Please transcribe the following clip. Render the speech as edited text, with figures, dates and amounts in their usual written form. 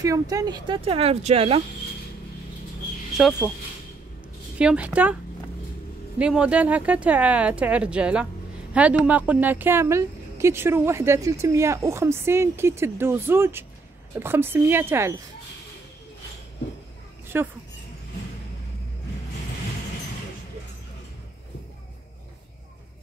فيهم تاني حتى تاع رجاله، شوفوا فيهم حتى les modèles هكا تاع رجاله. هادو ما قلنا كامل كي تشرو وحده 350، كي تدو زوج ب500,000. شوفوا.